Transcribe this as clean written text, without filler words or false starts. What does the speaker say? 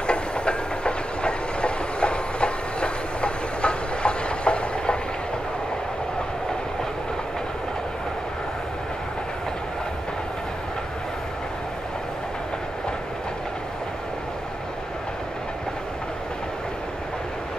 (no speech)